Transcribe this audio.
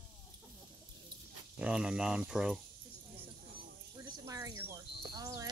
They're on a non-pro. We're just admiring your horse. Oh.